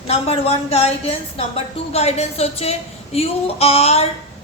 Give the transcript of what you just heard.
Number one guidance. Number two guidance হচ্ছে you are